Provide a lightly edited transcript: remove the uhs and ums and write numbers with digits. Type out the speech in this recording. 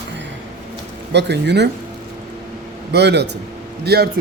Bakın yünü böyle atın. Diğer türlü.